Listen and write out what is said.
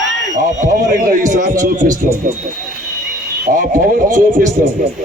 ఆ పవర్ ఇంకా ఈసారి చూపిస్తాం, ఆ పవర్ చూపిస్తాం.